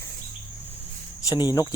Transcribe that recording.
ชะนีนก